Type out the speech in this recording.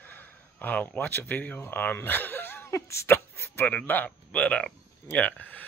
Watch a video on stuff, but not. But yeah.